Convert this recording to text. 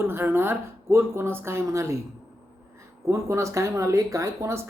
हरणार, कोण कोणास काय म्हणाले, कोण कोणास काय म्हणाले, काय कोणास.